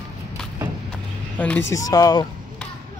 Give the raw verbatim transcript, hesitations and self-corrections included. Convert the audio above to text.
And this is how.